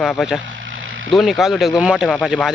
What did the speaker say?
मापाच्या. दोन्ही कालवड एकदम मोठ्या मापाच्या.